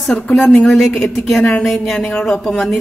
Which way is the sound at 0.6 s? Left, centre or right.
Centre.